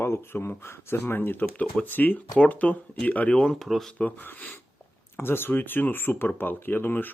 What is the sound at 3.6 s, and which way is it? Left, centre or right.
Speech, centre.